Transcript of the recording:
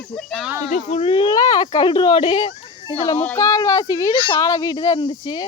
இது ஃபுல்லாக கல் ரோடு. இதில் முக்கால்வாசி வீடு சாலை வீடு தான் இருந்துச்சு.